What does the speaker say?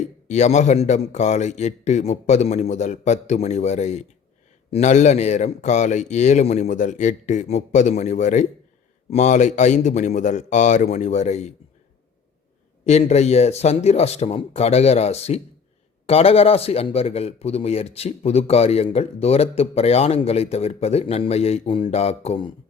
யமகண்டம் காலை 8:30 மணி முதல் 10 மணி வரை. நல்ல நேரம் காலை 7 மணி முதல் 8:30 மணி வரை, மாலை 5 மணி முதல் 6 மணி வரை. இன்றைய சந்திராஷ்டமம் கடகராசி. கடகராசி அன்பர்கள் புது முயற்சி, புது காரியங்கள், தூரத்து பிரயாணங்களை தவிர்ப்பது நன்மையை உண்டாக்கும்.